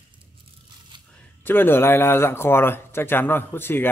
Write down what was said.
Chiếc bật lửa này là dạng khò rồi, chắc chắn rồi, hút xì gà.